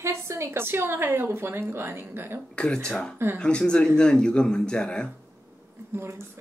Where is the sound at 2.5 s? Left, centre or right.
Centre.